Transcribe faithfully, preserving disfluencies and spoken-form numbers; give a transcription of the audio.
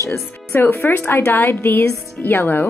So first I dyed these yellow.